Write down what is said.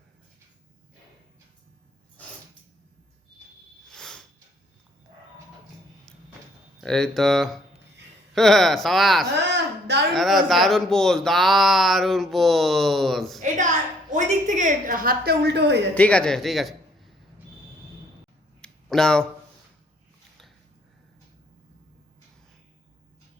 এই তো, সাবাস। হ্যাঁ, দারুণ pose। দারুণ পোজ, দারুণ পোজ। এটা ওই দিক থেকে হাতটা উল্টো হয়ে যাচ্ছে। ঠিক আছে, ঠিক আছে, নাও।